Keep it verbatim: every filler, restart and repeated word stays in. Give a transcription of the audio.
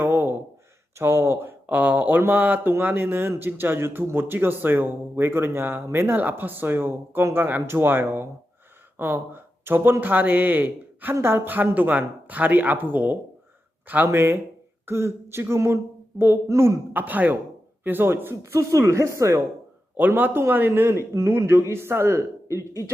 저 어, 얼마 동안에는 진짜 유튜브 못 찍었어요. 왜 그러냐? 맨날 아팠어요. 건강 안 좋아요. 어, 저번 달에 한 달 반 동안 다리 아프고, 다음에 그 지금은 뭐 눈 아파요. 그래서 수, 수술했어요. 얼마 동안에는 눈 여기 살 이- 이쪽.